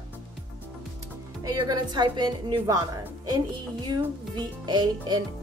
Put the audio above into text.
And you're gonna type in Neuvana, Neuvana.